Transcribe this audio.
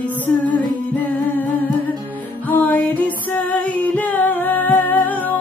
Söyle, haydi söyle.